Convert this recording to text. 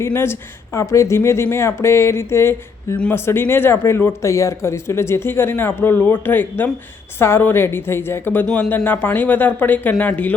જ આપણે ધીમે ધીમે આપણે એ રીતે મસળીને જ આપણે લોટ તૈયાર કરીશું, એટલે જેથી કરીને આપણો લોટ એકદમ સારો રેડી થઈ જાય, કે બધું અંદર ના પાણી વધારે પડે કે ના ઢીલો.